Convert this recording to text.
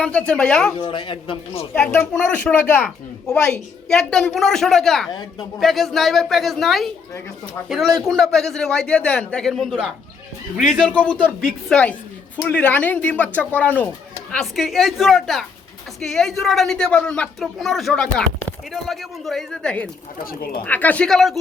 দাম চাচ্ছেন ভাইয়া? জোড়াটা একদম 1500। একদম 1500 টাকা। ও ভাই, একদমই 1500 টাকা। একদম 1500। প্যাকেজ নাই ভাই, প্যাকেজ নাই। প্যাকেজ তো থাকবে। এটা হলো কোনটা প্যাকেজ রে ভাই, দিয়ে দেন। দেখেন বন্ধুরা, গ্রিজেল কবুতর, big size, fully running, ডিম বাচ্চা করানো। আজকে এই জোড়াটা নিতে পারবেন মাত্র 1500 টাকা। এটা লাগে বন্ধুরা, এই যে দেখেন। আকাশি গোল্লা। আকাশি কালার।